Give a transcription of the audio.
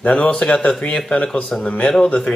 Then we also got the Three of Pentacles in the middle, the Three